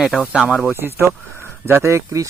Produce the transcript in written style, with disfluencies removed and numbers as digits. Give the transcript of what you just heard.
এটা হচ্ছে আমার বৈশিষ্ট্য, যাতে